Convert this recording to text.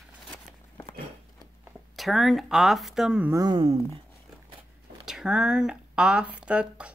Turn off the moon. Turn off the